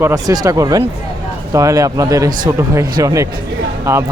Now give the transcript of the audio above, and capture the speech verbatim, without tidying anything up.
করার চেষ্টা করবেন, তাহলে আপনাদের এই ছোটো ভাইয়ের অনেক।